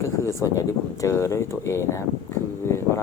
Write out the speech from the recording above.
ก็คือส่วนใหญ่ที่ผมเจอด้วยตัวเองนะครับ คือเวลา